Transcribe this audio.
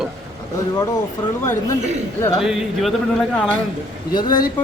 അത് ഒരുപാട് ഓഫറുകൾ വരുന്നുണ്ട് അല്ലേടാ? 20 പെണ്ണുങ്ങളെ കാണാനുണ്ട്. 20 പേര് ഇപ്പൊ.